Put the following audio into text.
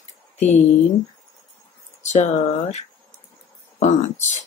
3 4 5।